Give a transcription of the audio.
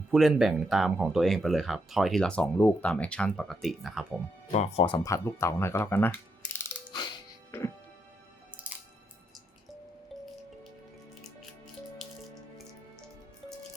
ผู้เล่นแบ่งตามของตัวเองไปเลยครับ ทอยทีละ 2 ลูกตาม action ปกตินะครับผม ก็ขอสัมผัสลูกเต๋าหน่อยก็แล้วกันนะ